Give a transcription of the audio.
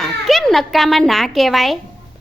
કેમ નકામા ના કહેવાય?